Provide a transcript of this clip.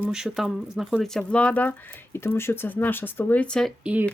Тому що там знаходиться влада, і тому що це наша столиця, і